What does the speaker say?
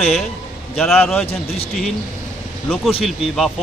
যারা রয়েছেন দৃষ্টিহীন লোকশিল্পী বা।